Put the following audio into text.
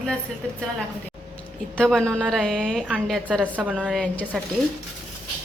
असेल तर चला दाखवते. इथं बनवणार आहे अंड्याचा रस्सा बनवणार आहे यांच्यासाठी.